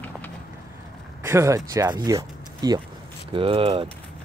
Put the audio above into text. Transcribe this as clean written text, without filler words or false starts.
Good job. Heel, heel. Good.